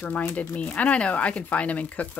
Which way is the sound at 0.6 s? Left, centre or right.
Left.